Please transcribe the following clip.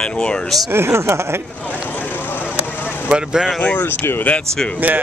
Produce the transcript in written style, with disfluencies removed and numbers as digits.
Whores. Right. But apparently... The whores do, that's who. Yeah.